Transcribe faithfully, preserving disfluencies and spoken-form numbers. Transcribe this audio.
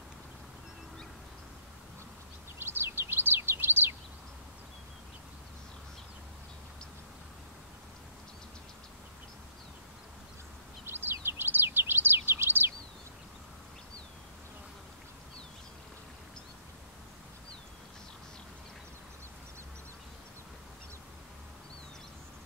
(no speech)